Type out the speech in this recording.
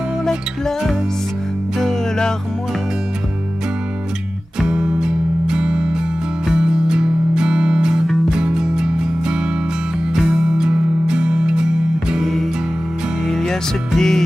La glace de l'armoire. Il y a ce